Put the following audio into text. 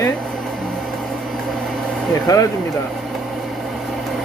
예, 갈아줍니다.